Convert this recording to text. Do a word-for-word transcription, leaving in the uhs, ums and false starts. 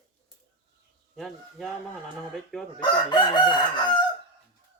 Nhá nhá mà là nó bé chúa thì bé chúa mình.